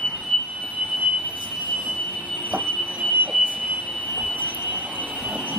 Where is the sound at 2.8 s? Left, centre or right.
Right.